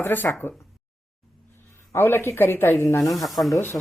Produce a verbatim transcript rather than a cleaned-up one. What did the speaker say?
ಆದರೆ ಸಾಕು. ಅವಲಕ್ಕಿ ಕರಿತಾ ಇದ್ದೀನಿ ನಾನು ಹಾಕ್ಕೊಂಡು.